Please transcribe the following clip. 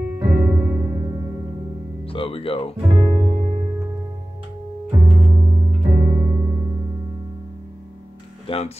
So we go down.